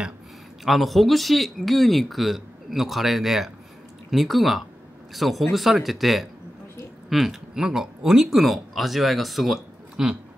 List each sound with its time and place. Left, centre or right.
0.7 s speech: centre